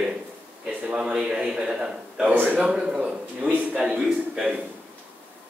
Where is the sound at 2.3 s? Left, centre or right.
Right.